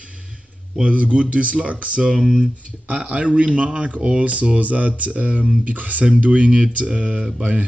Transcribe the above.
Was good this lux. I remark also that because I'm doing it by